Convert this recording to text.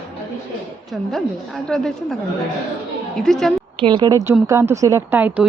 ಚಂದದೆ, ಆದರೆ ಅದೇ ಚಂದ ಕಾಣ್ತದೆ, ಇದು ಚಂದ. ಕೆಳಗಡೆ ಜುಮ್ಕಾ ಅಂತೂ ಸೆಲೆಕ್ಟ್ ಆಯಿತು.